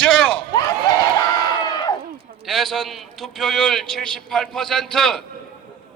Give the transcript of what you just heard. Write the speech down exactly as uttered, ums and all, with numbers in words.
대선 투표율 칠십팔 퍼센트.